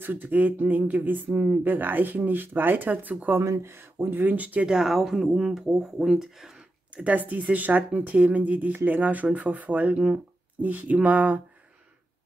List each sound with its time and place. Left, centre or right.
0.0 s speech: right
3.3 s speech: right
4.6 s speech: centre
7.0 s speech: right